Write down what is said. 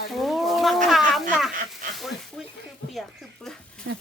โอ้ มะขามน่ะ อุ้ย อุ้ย คือเปียก คือเปื้อน